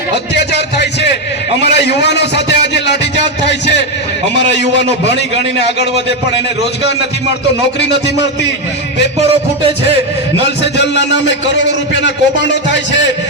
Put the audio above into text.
અત્યાચાર થાય છે. અમારા યુવાનો સાથે આજે લાઠીચાર્જ થાય છે. અમારા યુવાનો ભણી ગણીને આગળ વધે પણ એને રોજગાર નથી મળતો, નોકરી નથી મળતી, પેપરો ફૂટે છે, નલ સે જલના નામે કરોડો રૂપિયાના કૌભાંડો થાય છે.